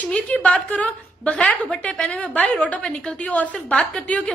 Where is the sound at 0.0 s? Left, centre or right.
Left.